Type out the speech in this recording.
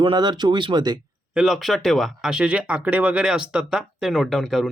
2024मध्ये. हे लक्षात ठेवा. असे जे आकडे वगैरे असतात ना, ते नोट डाऊन करून.